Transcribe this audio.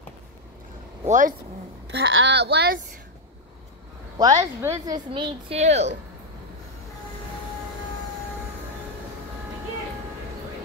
What's business mean too?